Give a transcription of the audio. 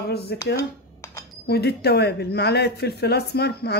الرز كده. ودي التوابل، معلقه فلفل اسمر، معلقه.